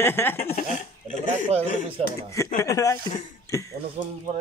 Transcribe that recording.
এটা রাখলো, এগুলো বুঝতে না। অনুক্ষণ পরে।